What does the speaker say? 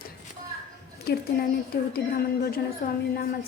कीर्तना नित्य होती ब्राह्मण भोजन स्वामी नामाचे.